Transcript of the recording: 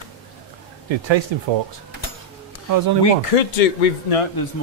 Need tasting forks. Oh, there's only one. We could do. No, there's more.